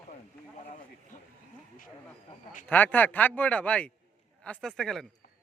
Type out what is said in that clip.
থাক থাক থাকবো এটা ভাই, আস্তে আস্তে খেলেন।